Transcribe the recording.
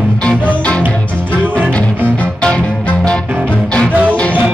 Know what you're doing. Know what.